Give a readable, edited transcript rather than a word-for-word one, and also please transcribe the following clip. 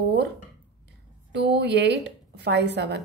42857.